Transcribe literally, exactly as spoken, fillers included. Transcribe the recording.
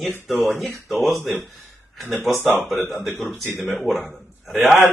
Ніхто, ніхто з них не постав перед антикорупційними органами. Реально.